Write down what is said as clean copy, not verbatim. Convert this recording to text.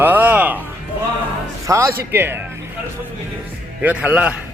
40개. 이거 달라.